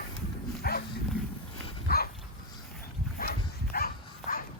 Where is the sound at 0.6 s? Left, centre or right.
Left.